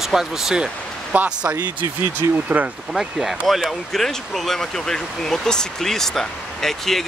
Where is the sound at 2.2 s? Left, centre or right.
Right.